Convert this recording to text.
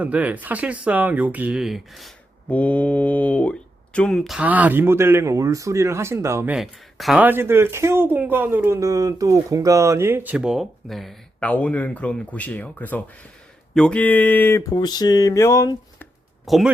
했는데 사실상 여기 뭐 좀 다 리모델링을 올 수리를 하신 다음에 강아지들 케어 공간으로는 또 공간이 제법 나오는 그런 곳이에요. 그래서 여기 보시면 건물